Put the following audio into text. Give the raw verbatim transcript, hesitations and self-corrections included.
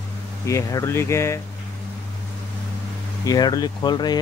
ये हाइड्रोलिक है, ये हाइड्रोलिक खोल रही है।